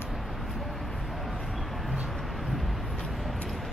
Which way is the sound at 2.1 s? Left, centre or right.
Centre.